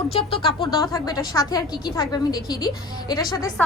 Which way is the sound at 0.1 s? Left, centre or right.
Left.